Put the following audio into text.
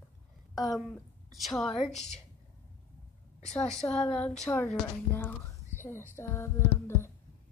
Charged. So I still have it on charger right now. Okay, I still have it on the.